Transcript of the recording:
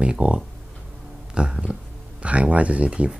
美国啊，海外这些地。